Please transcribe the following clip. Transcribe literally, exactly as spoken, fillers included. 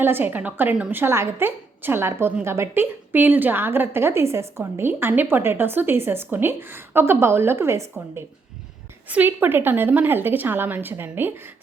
ఇలా చేయకండి, ఒక్క రెండు నిమిషాలు ఆగితే చల్లారిపోతుంది కాబట్టి పీల్ జాగ్రత్తగా తీసేసుకోండి. అన్ని పొటాటోస్ తీసేసుకుని ఒక బౌల్లోకి వేసుకోండి. స్వీట్ పొటాటో అనేది మన హెల్త్కి చాలా మంచిదండి.